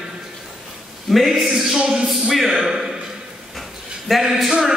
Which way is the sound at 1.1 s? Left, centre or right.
Centre.